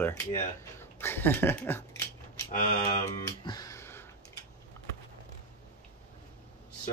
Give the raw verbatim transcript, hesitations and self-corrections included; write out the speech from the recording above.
Yeah. Um.